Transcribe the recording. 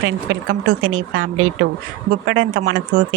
Friends, welcome to Cine Family 2. Guppedantha Manasu.